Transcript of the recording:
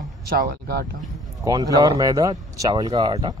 चावल का आटा, कॉर्नफ्लावर, मैदा, चावल का आटा।